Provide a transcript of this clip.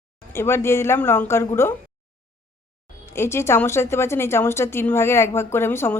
এবার দিয়ে দিলাম লঙ্কার গুঁড়ো। এই যে চামচটা দেখতে পাচ্ছেন, এই চামচটা 3 ভাগের 1 ভাগ করে আমি সমস্ত।